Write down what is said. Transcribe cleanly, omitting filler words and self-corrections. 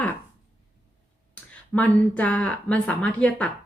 มันสามารถที่จะตัด